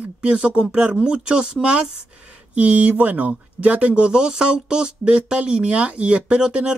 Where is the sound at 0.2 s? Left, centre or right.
Right.